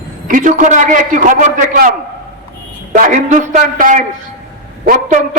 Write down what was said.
কিছুক্ষণ আগে একটি খবর দেখলাম, the Hindustan Times, অত্যন্ত।